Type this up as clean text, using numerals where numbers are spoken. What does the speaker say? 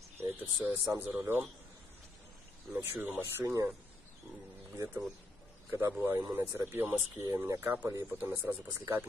Это все я сам за рулем, ночую в машине. Где-то вот, когда была иммунотерапия в Москве, меня капали, и потом я сразу после капельницы.